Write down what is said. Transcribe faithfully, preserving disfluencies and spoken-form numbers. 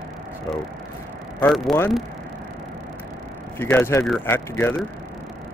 So, part one, if you guys have your act together,